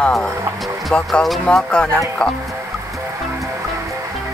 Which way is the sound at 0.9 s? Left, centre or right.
Centre.